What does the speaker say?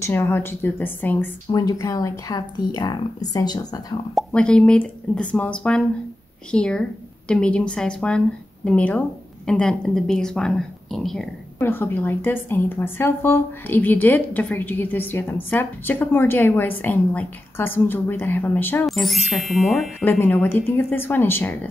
To know how to do these things when you kind of like have the essentials at home. Like I made the smallest one here, the medium-sized one, the middle, and then the biggest one in here. I really hope you liked this and it was helpful. If you did, don't forget to give this video a thumbs up. Check out more DIYs and like custom jewelry that I have on my channel and subscribe for more. Let me know what you think of this one and share this.